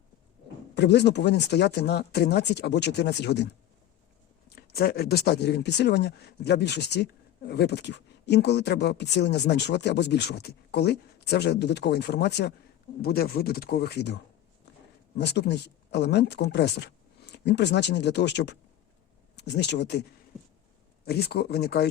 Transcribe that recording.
Приблизно повинен стояти на 13 або 14 годин. Це достатній рівень підсилювання для більшості випадків. Інколи треба підсилення зменшувати або збільшувати, коли це вже додаткова інформація буде в додаткових відео. Наступний елемент — компресор. Він призначений для того, щоб знищувати різко виникаючі.